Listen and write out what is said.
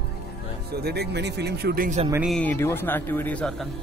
So they take many film shootings and many devotional activities are.